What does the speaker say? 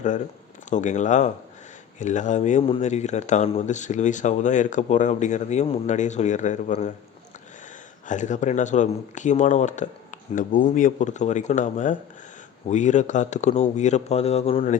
ஓகேங்களா? எல்லாமே முன்னறிவிக்கிறார். தான் வந்து சிலுவை சாவு தான் இருக்க போகிறேன் அப்படிங்கிறதையும் முன்னாடியே சொல்லிடுறாரு பாருங்க. அதுக்கப்புறம் என்ன சொல்றார், முக்கியமான வார்த்தை, இந்த பூமியை பொறுத்த வரைக்கும் நாம் உயிரை காத்துக்கணும், உயிரை பாதுகாக்கணும்னு.